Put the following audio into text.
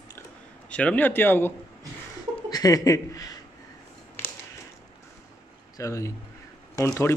शर्म नहीं आती आपको? चलो जी, हून थोड़ी।